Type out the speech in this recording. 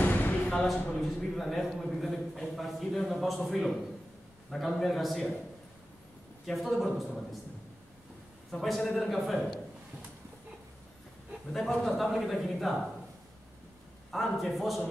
Επειδή χάλασε ο υπολογιστής, επειδή δεν έχουμε, επειδή δεν υπάρχει ίντερνετ, να πάω στο φίλο μου, να κάνω μια εργασία. Και αυτό δεν μπορείτε να το σταματήσετε. Θα πάει σε ένα ίντερνετ καφέ. Μετά υπάρχουν τα τάμπλετ και τα κινητά. Αν και εφόσον